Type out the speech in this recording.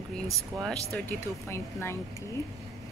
Green squash, 32.90.